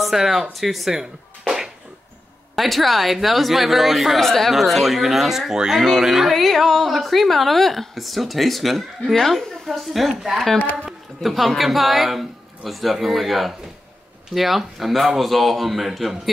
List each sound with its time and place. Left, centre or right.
0.0 s speech: centre
2.5 s speech: centre
10.6 s a man's voice: left
11.2 s speech: centre